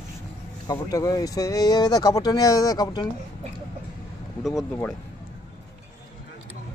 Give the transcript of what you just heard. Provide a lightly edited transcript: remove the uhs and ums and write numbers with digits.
কাপড়টা এই কাপড়টা নিয়ে, কাপড়টা নিয়ে। দুটো মধ্যে পড়ে।